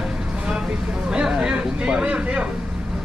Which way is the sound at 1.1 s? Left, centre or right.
Centre.